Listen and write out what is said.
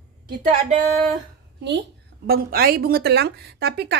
Kita ada ni air bunga telang, tapi Kak